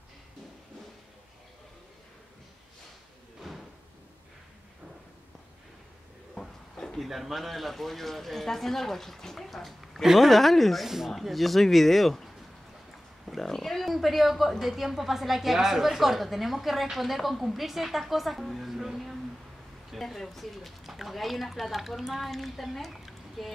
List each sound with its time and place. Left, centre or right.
3.4 s slam: centre
6.3 s a sound: centre
7.0 s a woman's voice: centre
13.2 s wild animals: centre
13.5 s roaring cats: centre
14.6 s a woman's voice: centre